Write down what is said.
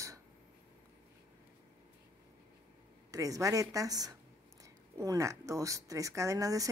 3 varetas, 1, 2, 3 cadenas de